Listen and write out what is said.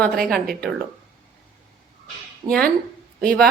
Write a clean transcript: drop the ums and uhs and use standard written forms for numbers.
മാത്രമേ കണ്ടിട്ടുള്ളൂ. ഞാൻ വിവാഹ.